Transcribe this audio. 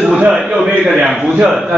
伏特，右边一个2伏特。那